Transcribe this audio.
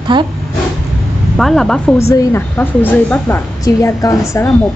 Thép. Bát là bát Fuji nè, bát Fuji, bát lạnh, chiều dài cần sẽ là 1.